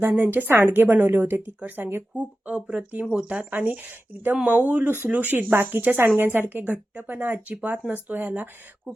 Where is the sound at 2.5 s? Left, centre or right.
Centre.